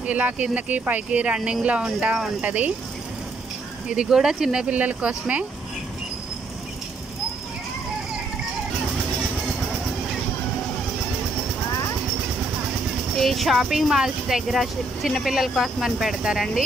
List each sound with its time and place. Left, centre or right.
0.0 s speech: centre
3.9 s speech: centre
13.2 s speech: centre